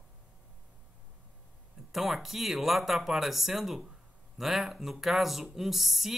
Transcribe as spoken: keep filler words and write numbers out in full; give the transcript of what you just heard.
Então aqui, lá está aparecendo, né, no caso, um.